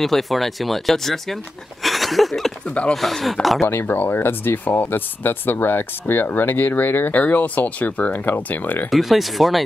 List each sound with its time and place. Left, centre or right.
0.0 s speech: centre
1.8 s a sound: centre
2.9 s speech: centre
3.6 s speech: left
8.9 s speech: centre